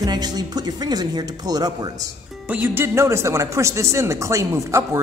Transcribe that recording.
Can actually put your fingers in here to pull it upwards. But you did notice that when I pushed this in, the clay moved upwards.